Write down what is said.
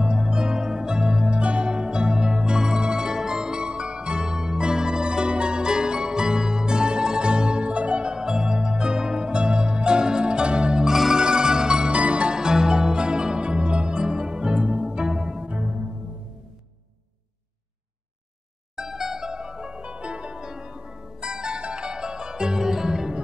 (no speech)